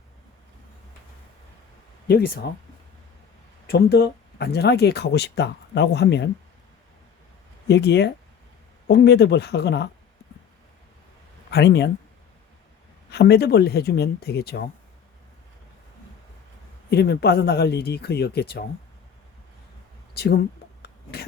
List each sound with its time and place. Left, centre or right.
2.0 s speech: left
3.7 s speech: left
7.7 s speech: left
11.5 s speech: left
13.1 s speech: left
16.9 s speech: left
20.1 s speech: left
20.8 s a sound: left